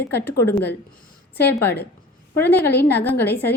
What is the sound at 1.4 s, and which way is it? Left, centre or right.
Speech, left.